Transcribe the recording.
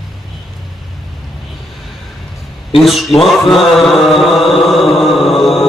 اصطفى.